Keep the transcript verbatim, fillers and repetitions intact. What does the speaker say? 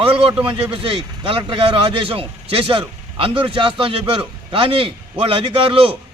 పగలగొట్టమని చెప్పేసి కలెక్టర్ గారు ఆదేశం చేశారు. అందరూ చేస్తామని చెప్పారు. కానీ వాళ్ళ అధికారులు.